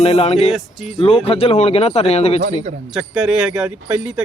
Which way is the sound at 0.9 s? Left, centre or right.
Left.